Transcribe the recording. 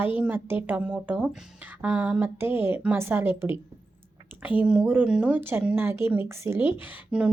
ಮತ್ತು ಟೊಮೊಟೊ ಮತ್ತು ಮಸಾಲೆ ಪುಡಿ, ಈ ಮೂರನ್ನು ಚೆನ್ನಾಗಿ ಮಿಕ್ಸಿಲಿ.